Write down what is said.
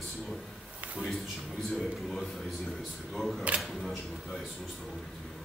Desilo. Koristit ćemo izjave pilota, izjave svjedoka, ako nađemo taj sustav objektivno.